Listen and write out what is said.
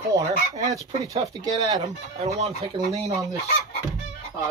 Corner, and it's pretty tough to get at them. I don't want to take a lean on this.